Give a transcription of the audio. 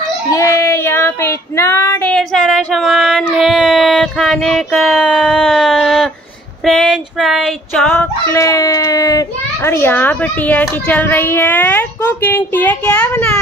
ये यहाँ पे इतना ढेर सारा सामान है खाने का, French fry, chocolate. और यहाँ पे टिया की चल रही है कुकिंग। टिया क्या बना